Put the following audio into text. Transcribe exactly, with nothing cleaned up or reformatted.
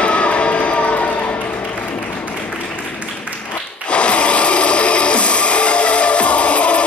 (no speech)